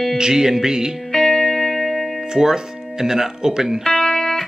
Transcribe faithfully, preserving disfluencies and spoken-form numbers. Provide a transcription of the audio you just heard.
G and B, fourth, and then an open.